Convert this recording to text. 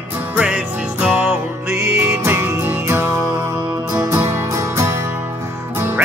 Precious Lord, lead me on.